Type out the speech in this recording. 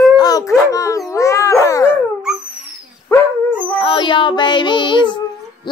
Oh, come on, louder. Oh, y'all babies.